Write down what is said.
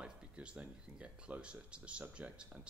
Because then you can get closer to the subject and